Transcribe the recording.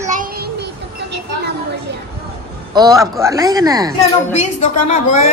ओ, आपको लाएगा ना? No beans dokama boy.